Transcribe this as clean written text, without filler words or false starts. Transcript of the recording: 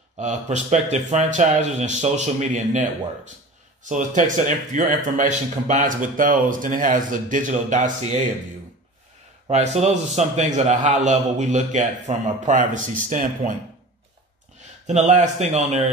prospective franchisers, and social media networks. So it takes that your information, combines with those, then it has a digital dossier of you, right? So those are some things at a high level we look at from a privacy standpoint. Then the last thing on there